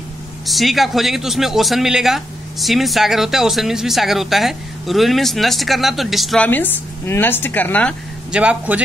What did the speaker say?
सी का खोजेंगे तो उसमें ओशन मिलेगा। सी मीन्स सागर होता है, ओशन मीन्स भी सागर होता है। रुइन मीन्स नष्ट करना, तो डिस्ट्रॉय मीन्स नष्ट करना। जब आप खोजेंगे।